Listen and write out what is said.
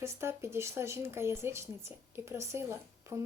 Христа підійшла жінка-язичниця і просила.